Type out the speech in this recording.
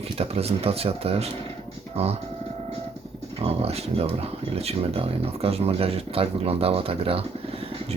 I ta prezentacja też. O. O właśnie, dobra. I lecimy dalej. No w każdym razie tak wyglądała ta gra.